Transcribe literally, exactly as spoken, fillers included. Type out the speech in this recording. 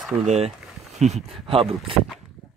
Destul de abrupt.